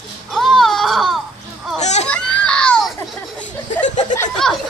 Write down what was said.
Oh! Oh.